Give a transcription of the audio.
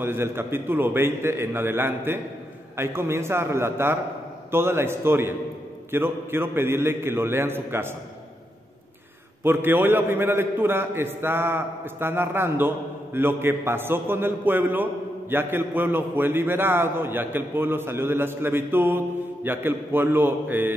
Desde el capítulo 20 en adelante, ahí comienza a relatar toda la historia. Quiero pedirle que lo lea en su casa. Porque hoy la primera lectura está narrando lo que pasó con el pueblo, ya que el pueblo fue liberado, ya que el pueblo salió de la esclavitud, ya que el pueblo